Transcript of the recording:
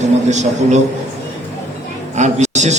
তোমাদের সফল হোক। আর বিশেষ।